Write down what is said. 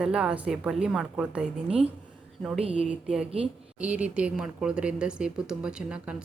ಆ ಶೇಪಲ್ಲಿ ಮಾಡ್ಕೊಳ್ತಾ ಇದ್ದೀನಿ. ನೋಡಿ, ಈ ರೀತಿಯಾಗಿ ಮಾಡ್ಕೊಳ್ಳೋದ್ರಿಂದ ಶೇಪು ತುಂಬ ಚೆನ್ನಾಗಿ ಕಾಣಿಸುತ್ತೆ.